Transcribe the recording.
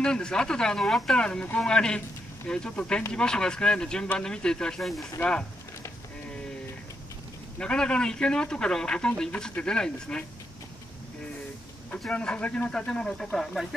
なんです。後で終わったら向こう側に、ちょっと展示場所が少ないので順番で見ていただきたいんですが、なかなかの池の跡からはほとんど遺物って出ないんですね。こちらの礎石の建物とか、池